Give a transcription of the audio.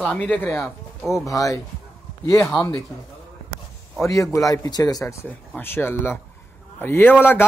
सलामी देख रहे हैं आप, ओ भाई ये हम देखिए, और ये गुलाई पीछे के साइड से माशाअल्लाह। और ये वाला।